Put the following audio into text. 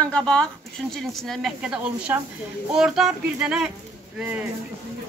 Qabaq 3-cü ilin içində Məkkədə olmuşam. Orada bir dənə.